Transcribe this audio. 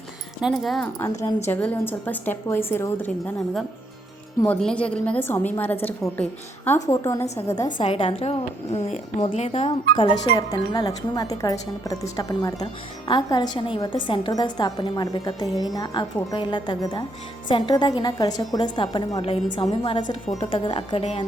ನನಗೆ ಅಂದ್ರೆ ನನ್ನ ಜಗಲಿ ಒಂದು ಸ್ವಲ್ಪ ಸ್ಟೆಪ್ ವೈಸ್ ಇರೋದ್ರಿಂದ ನನಗೆ ಮೊದಲನೇ ಜಗಲಿ ಮ್ಯಾಗ ಸ್ವಾಮಿ ಮಹಾರಾಜರ ಫೋಟೋ ಐತಿ. ಆ ಫೋಟೋನ ಸಗದ ಸೈಡ್ ಅಂದ್ರೆ ಮೊದಲನೇದ ಕಳಶ ಇರ್ತಾನಲ್ಲ, ಲಕ್ಷ್ಮೀ ಮಾತೆ ಕಳಶನ ಪ್ರತಿಷ್ಠಾಪನೆ ಮಾಡ್ತಾರೆ. ಆ ಕಳಶನ ಇವತ್ತು ಸೆಂಟ್ರದಾಗ ಸ್ಥಾಪನೆ ಮಾಡ್ಬೇಕಂತ ಹೇಳಿ ನಾ ಆ ಫೋಟೋ ಎಲ್ಲ ತೆಗೆದ ಸೆಂಟ್ರದಾಗ ಇನ್ನೂ ಕಳಶ ಕೂಡ ಸ್ಥಾಪನೆ ಮಾಡಲ್ಲ. ಇನ್ನು ಸ್ವಾಮಿ ಮಹಾರಾಜರ ಫೋಟೋ ತೆಗೆದು ಆ ಕಡೆ.